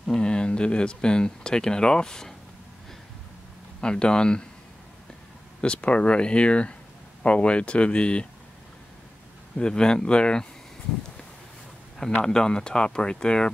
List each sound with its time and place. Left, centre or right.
0.0 s speech: centre
3.8 s speech: centre
5.6 s speech: left
9.6 s speech: centre
12.3 s speech: centre